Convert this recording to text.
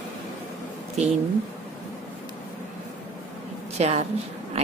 3, 4।